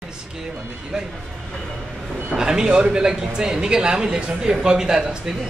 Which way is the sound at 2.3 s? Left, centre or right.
Centre.